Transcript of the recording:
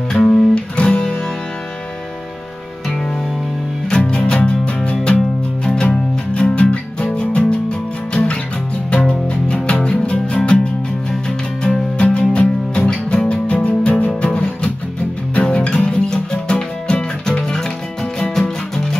(no speech)